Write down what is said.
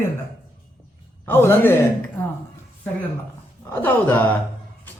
ಅಲ್ಲ. ಹೌದು, ಅದೇ. ಹಾ, ಸರಿ ಅಲ್ಲ. ಅದು ಹೌದಾ?